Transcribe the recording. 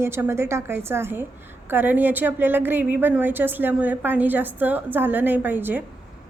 याच्यामध्ये टाकायचं आहे, कारण याची आपल्याला ग्रेव्ही बनवायची असल्यामुळे पाणी जास्त झालं नाही पाहिजे.